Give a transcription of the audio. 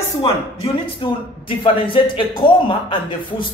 This one, you need to differentiate a comma and a full stop.